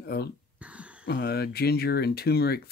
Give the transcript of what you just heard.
Ginger and turmeric.